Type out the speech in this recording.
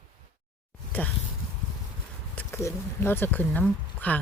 จ้ะ เราจะขึ้นนำข้าง